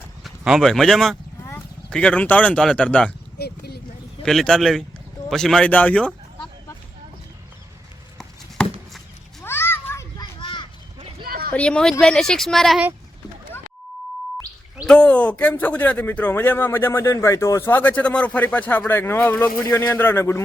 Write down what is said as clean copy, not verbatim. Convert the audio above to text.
હા ભાઈ, મજામાં? ક્રિકેટ રમતા આવડે ને તો હાલે તાર દા. પેલી તાર લેવી, પછી મારી દા આવ્યો. और ये मोहित भाई ने सिक्स मारा है। તો કેમ છો ગુજરાતી મિત્રો? મજામાં મજામાં જોઈને ભાઈ, તો સ્વાગત છે તમારું ફરી પાછા આપણા એક નવા વ્લોગ વિડીયોની અંદર અને ગુડ.